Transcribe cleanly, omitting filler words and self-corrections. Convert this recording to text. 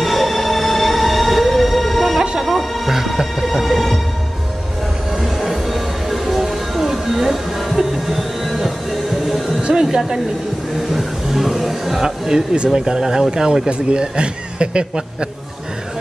Mama, shut up. Oh dear. Sebe nke aka nne gị. Isebe nke aka ha nwekasị gị.